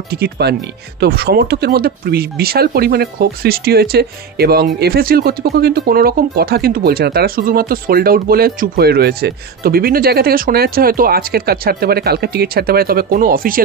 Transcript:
Ticket পাননি। তো সমর্থকদের মধ্যে বিশাল পরিমাণে ক্ষোভ সৃষ্টি হয়েছে এবং এফএসডিএল কর্তৃপক্ষ কিন্তু কোনো রকম কথা কিন্তু বলছে না, তারা শুধুমাত্র সোল্ড আউট বলে চুপ হয়ে রয়েছে। তো বিভিন্ন জায়গা থেকে শোনা যাচ্ছে হয়তো আজকের কাজ ছাড়তে পারে, কালকের টিকিট ছাড়তে পারে, তবে কোনো অফিসিয়াল